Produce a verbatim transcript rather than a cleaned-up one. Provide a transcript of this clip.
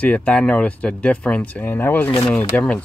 See if that noticed a difference, and I wasn't getting any difference.